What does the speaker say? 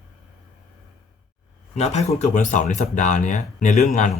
นะไพ่คนเกิดวันเสาร์ในสัปดาห์นี้ในเรื่องงานของ